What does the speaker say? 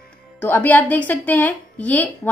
तो अभी आप देख सकते हैं ये